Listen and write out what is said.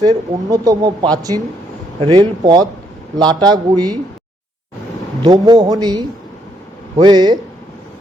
অন্যতম প্রাচীন রেলপথ লাটাগুড়ি দোমোহনি হয়ে।